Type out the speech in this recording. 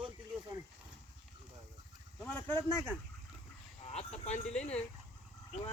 2-3 दिवसानं. तुम्हाला कळत नाही का? आता पाणी दिलंय ना.